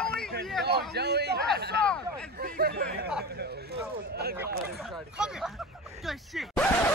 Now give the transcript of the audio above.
Go, Joey. Come here. Good shit.